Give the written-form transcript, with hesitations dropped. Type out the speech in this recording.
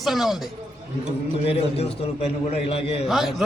ఉంది. వేరే ఉద్యోగస్తుల పైన కూడా ఇలాగే.